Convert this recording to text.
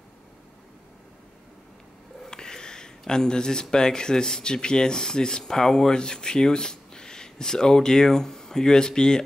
And this back, this GPS, this power, this fuse, this audio, USB.